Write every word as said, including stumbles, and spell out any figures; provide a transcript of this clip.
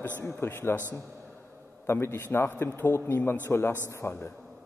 Übrig lassen, damit ich nach dem Tod niemand zur Last falle.